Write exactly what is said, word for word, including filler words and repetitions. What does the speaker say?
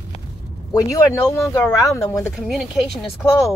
When you are no longer around them, when the communication is closed,